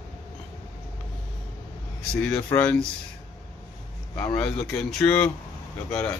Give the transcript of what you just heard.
See the difference? Camera is looking through. Look at that.